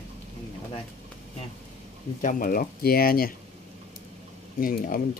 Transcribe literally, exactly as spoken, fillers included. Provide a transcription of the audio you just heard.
Ngăn nhỏ đây nha. Bên trong là lót da nha. Ngăn nhỏ bên.